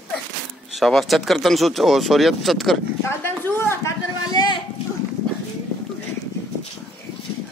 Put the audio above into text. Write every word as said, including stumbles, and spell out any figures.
शाबाश, चत कर तनसु, ओ सॉरी चत कर। वाले।